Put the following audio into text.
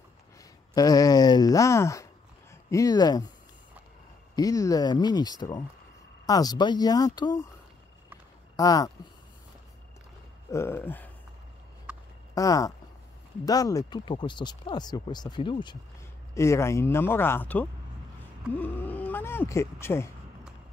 Il ministro ha sbagliato a darle tutto questo spazio, questa fiducia. Era innamorato, ma neanche, cioè,